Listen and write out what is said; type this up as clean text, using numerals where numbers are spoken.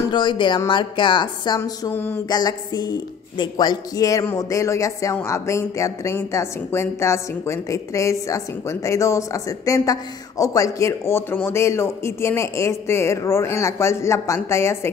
Android de la marca Samsung Galaxy de cualquier modelo, ya sea un A20, A30, A50, A53, A52, A70 o cualquier otro modelo, y tiene este error en la cual la pantalla se